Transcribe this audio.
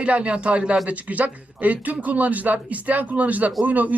İlerleyen tarihlerde çıkacak. Tüm kullanıcılar, isteyen kullanıcılar oyunu